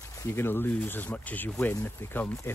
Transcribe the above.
You're going to lose as much as you win if